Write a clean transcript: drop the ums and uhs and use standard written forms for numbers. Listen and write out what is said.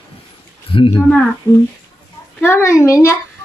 妈妈，要是你明天。